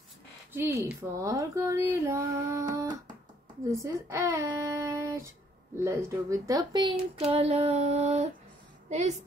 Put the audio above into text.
G for gorilla. This is H. Let's do with the pink color. This